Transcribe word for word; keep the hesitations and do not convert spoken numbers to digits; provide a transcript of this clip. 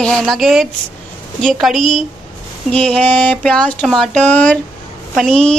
है नगेट्स, ये कड़ी, ये है प्याज, टमाटर, पनीर।